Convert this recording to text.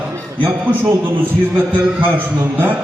Yapmış olduğumuz hizmetlerin karşılığında.